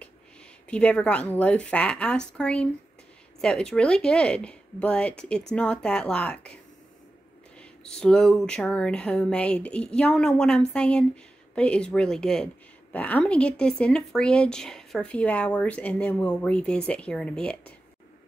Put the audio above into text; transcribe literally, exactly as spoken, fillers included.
If you've ever gotten low-fat ice cream. So it's really good, but it's not that like slow churn homemade. Y'all know what I'm saying, but it is really good. But I'm gonna get this in the fridge for a few hours and then we'll revisit here in a bit.